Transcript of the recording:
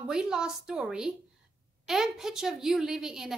Weight loss story and picture of you living in a